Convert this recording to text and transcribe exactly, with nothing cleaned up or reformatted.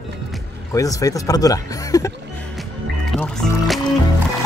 Coisas feitas para durar. Nossa.